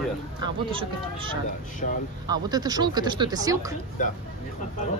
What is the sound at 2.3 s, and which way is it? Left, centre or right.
Speech, centre.